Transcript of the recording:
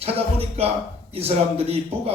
찾아보니까 이 사람들이 북.